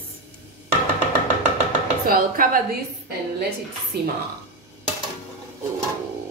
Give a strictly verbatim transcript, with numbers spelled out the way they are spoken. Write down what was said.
So I'll cover this and let it simmer.